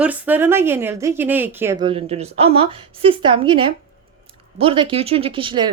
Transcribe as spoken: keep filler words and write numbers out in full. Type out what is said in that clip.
Hırslarına yenildi, yine ikiye bölündünüz. Ama sistem yine buradaki üçüncü kişiler.